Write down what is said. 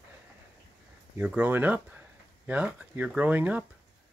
You're growing up. Yeah, you're growing up.